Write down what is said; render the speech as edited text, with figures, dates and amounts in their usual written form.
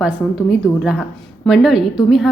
पासून तुम्ही दूर राहा. मंडळी, तुम्ही हा